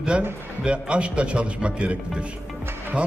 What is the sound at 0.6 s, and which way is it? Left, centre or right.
Speech, right.